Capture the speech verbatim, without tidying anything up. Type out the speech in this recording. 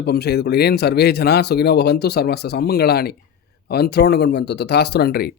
செய்து கொள்கிறேன். சர்வே ஜனா சுகினோ பவந்து, சர்வஸ்த சம்மங்களானி அவந்தோணு கொண்டு வந்து ததாஸ்து. நன்றி.